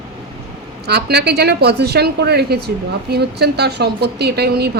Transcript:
আপনাকে যেন পজেশন করে রেখেছিল, আপনি হচ্ছেন তার সম্পত্তি, এটাই উনি।